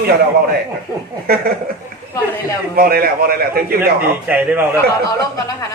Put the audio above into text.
เจ้าเราเว้าได้ เว้าได้แล้ว เว้าได้แล้วเว้าได้แล้วถึงคิวเจ้า ดีใจได้เบาแล้ว เอาลงก่อนนะคะ